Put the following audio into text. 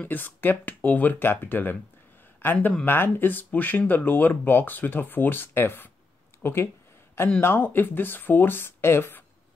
Is kept over capital M, and the man is pushing the lower box with a force F. Okay, and now if this force F